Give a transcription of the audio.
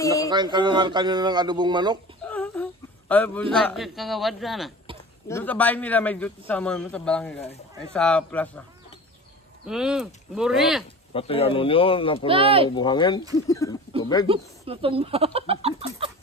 Nakakain ka na nga kanina ng adobong manok. Ay, pusa. Kagawad sana. Doon sa bahay nila may duty sa mga sa barangay. Ay, sa plaza. Buri. Pati ano niyo, napuno ng buhangin. Tubig. Natumba.